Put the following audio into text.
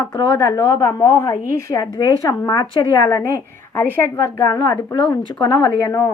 క్రోధ, లోభ, మోహ, ఈర్ష్య, ద్వేషం, మాత్సర్యాలనే అరిషడ్వర్గాలను అదుపులో ఉంచుకొనవలెను.